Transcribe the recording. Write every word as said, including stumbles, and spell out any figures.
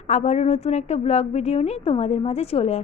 আবারও নতুন একটা ব্লগ ভিডিও নিয়ে তোমাদের মাঝে চলে।